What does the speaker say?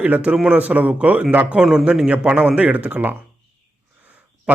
இல்லை திருமண செலவுக்கோ இந்த அக்கௌண்ட் வந்து நீங்கள் பணம் வந்து எடுத்துக்கலாம்.